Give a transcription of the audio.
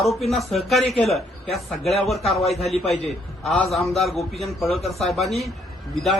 आरोपींना सहकार्य केलं, त्या सगळ्यावर कारवाई झाली पाहिजे. आज आमदार गोपीचंद पडळकर साहेबांनी विधान.